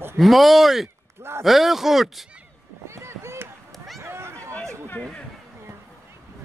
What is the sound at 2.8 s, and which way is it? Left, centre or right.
Run, right.